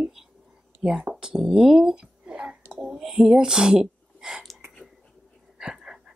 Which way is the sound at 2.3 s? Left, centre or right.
Centre.